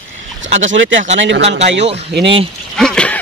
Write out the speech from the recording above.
Agak sulit ya karena ini bukan kayu, ini.